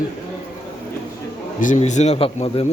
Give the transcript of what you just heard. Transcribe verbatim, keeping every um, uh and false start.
Bizim yüzüne bakmadığımız.